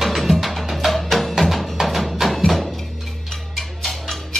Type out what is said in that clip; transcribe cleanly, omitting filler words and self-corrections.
(no speech)